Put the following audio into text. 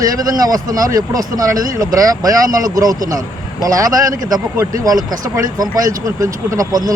ఏ విధంగా వస్తున్నారు, ఎప్పుడు వస్తున్నారు అనేది వీళ్ళు భయాందోళనకు గురవుతున్నారు. వాళ్ళ ఆదాయానికి దెబ్బ కొట్టి వాళ్ళు కష్టపడి సంపాదించుకొని పెంచుకుంటున్న పందులు.